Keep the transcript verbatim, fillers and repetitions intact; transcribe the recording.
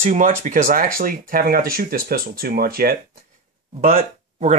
Too much because I actually haven't got to shoot this pistol too much yet, but we're gonna